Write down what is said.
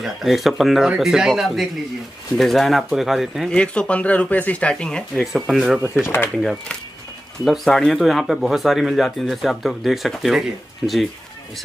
115 रुपये से डिजाइन आप देख लीजिए, डिज़ाइन आपको दिखा देते हैं। 115 रुपये से स्टार्टिंग है। 115 रुपये से स्टार्टिंग है। मतलब साड़ियाँ तो यहाँ पे बहुत सारी मिल जाती हैं, जैसे आप तो देख सकते हो। जी।